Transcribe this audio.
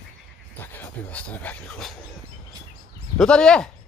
Tak, aby vás to nebyl. Kdo tady je?